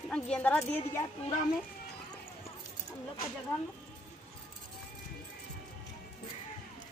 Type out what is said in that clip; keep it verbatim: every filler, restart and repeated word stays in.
गेंदरा दे दिया पूरा में हम लोग का जगह में।